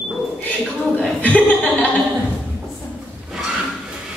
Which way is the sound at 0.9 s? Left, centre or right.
Centre.